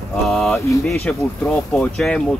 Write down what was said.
Invece purtroppo c'è molto.